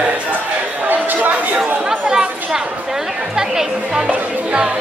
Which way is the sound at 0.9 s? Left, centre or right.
Right.